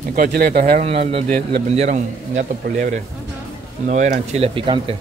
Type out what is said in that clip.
El chile que trajeron les vendieron gato por liebre. No eran chiles picantes.